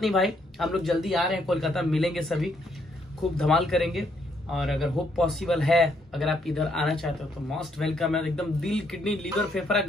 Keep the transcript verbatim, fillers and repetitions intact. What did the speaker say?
नहीं भाई, हम लोग जल्दी आ रहे हैं कोलकाता, मिलेंगे सभी, खूब धमाल करेंगे। और अगर होप पॉसिबल है, अगर आप इधर आना चाहते हो तो मोस्ट welcome है। एकदम दिल, किडनी, लीवर, फेफड़ा।